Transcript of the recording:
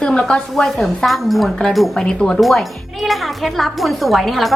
แล้วก็ช่วยเสริมสร้างมวลกระดูกไปในตัวด้วย นี่แหละค่ะเคล็ดลับหุ่นสวยนะคะแล้วก็